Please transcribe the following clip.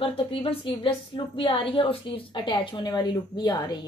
पर तकरीबन sleeveless look भी आ रही है और स्लीव्स अटैच होने वाली लुक भी आ रही है।